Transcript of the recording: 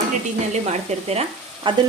ಕ್ವಾಂಟಿಟಿನಲ್ಲಿ ಮಾಡ್ತಿರ್ತೀರ ಅದನ್ನು.